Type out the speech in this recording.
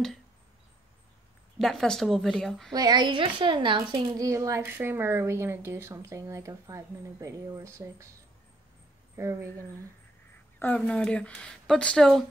That festival video. Wait, are you just announcing the live stream, or are we gonna do something like a 5-minute video or 6? Or are we gonna... I have no idea. But still,